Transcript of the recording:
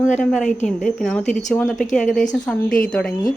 തരം വെറൈറ്റി ഉണ്ട്. പിന്നെ നമ്മൾ തിരിച്ചു പോന്നപ്പോഴേക്ക് ഏകദേശം സന്ധ്യയായി തുടങ്ങി.